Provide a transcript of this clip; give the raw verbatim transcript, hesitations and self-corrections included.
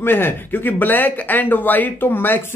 में है, क्योंकि black and white तो मैक्सिमम।